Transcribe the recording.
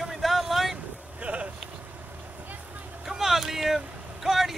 Coming down line. Come on, Liam. Cardi.